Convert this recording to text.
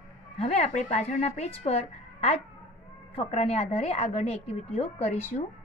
હવે આપણે પાછળના પેજ પર આ ફકરાને આધારે આગળની એક્ટિવિટીઓ કરીશું.